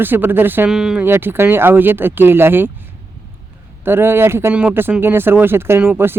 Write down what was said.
कृषी प्रदर्शन या ठिकाणी आयोजित केलेलं आहे. तर या ठिकाणी मोठ्या संख्येने सर्व शेतकऱ्यांनी उपस्थित.